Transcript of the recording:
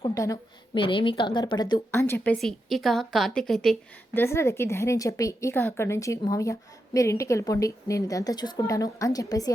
మీరేమీ కంగారు పడద్దు అని చెప్పేసి ఇక కార్తీక్ అయితే దశరథకి ధైర్యం చెప్పి ఇక అక్కడి నుంచి మామయ్య మీరు ఇంటికి వెళ్ళిపోండి, నేను ఇదంతా చూసుకుంటాను అని చెప్పేసి.